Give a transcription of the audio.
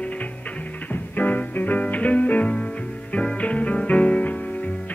(no speech)